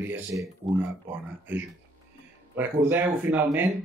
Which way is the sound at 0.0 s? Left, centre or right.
Centre.